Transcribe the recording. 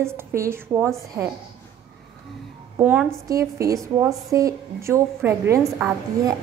Face wash है। Pond's के face wash से जो फ्रेगरेंस आती है।